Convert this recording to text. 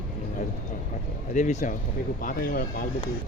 అదే విషయం. మీకు పాత ఏమైనా పాస్బుక్.